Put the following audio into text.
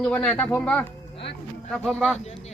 อยู่วันไหนตัดผมบ่ ตัดผมบ่?